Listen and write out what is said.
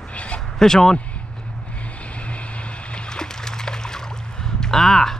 Fish on. Ah.